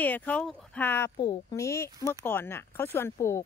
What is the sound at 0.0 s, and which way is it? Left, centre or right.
A woman's voice, centre.